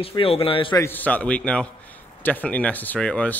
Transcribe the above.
Reorganised, ready to start the week now. Definitely necessary it was.